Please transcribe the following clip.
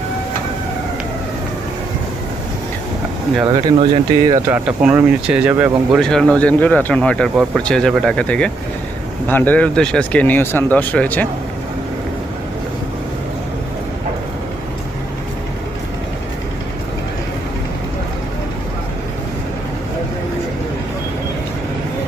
ঝালকাঠির নৌযানটি রাত্র 8টা 15 মিনিট ছেড়ে যাবে এবং বরিশালের নৌযানগুলো রাত্র 9টার পর পর ছেড়ে যাবে ঢাকা থেকে। ভান্ডারের উদ্দেশ্যে আজকে নিউসান 10 রয়েছে।